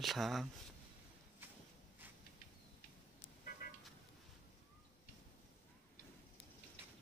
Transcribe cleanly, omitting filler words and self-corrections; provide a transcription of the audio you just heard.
Thlang.